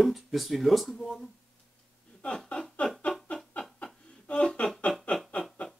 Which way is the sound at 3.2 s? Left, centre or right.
Centre.